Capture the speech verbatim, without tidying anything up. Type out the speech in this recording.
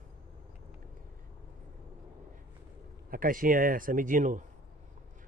A caixinha é essa, medindo.